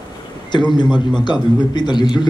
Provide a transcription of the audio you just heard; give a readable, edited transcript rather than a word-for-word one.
ကျွန်တော် မြန်မာပြည်မှာ ကသူပဲ ပရိသတ် လွတ်လွ